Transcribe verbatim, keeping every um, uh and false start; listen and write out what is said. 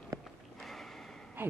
Hey,